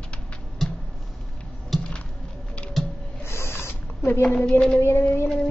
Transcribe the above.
Me viene, me viene, me viene, me viene, me viene.